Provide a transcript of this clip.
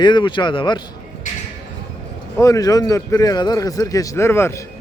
7,5'a da var. 13-14 liraya kadar kısır keçiler var.